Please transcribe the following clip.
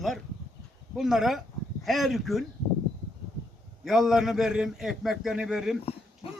Bunlara her gün yallarını veririm, ekmeklerini veririm.